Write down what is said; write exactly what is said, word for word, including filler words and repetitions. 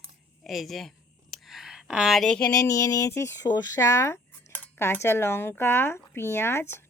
এই যে, আর এখানে নিয়ে নিয়েছি শসা, কাঁচা লঙ্কা, পেঁয়াজ।